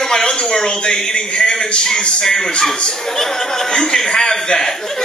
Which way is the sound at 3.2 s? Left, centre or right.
Centre.